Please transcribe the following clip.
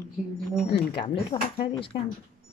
Den gamle, du har fat i, skan.